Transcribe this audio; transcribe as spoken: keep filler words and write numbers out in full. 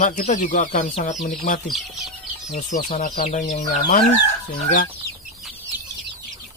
Kita juga akan sangat menikmati suasana kandang yang nyaman sehingga.